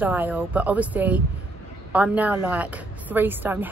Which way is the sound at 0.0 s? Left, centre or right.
Centre.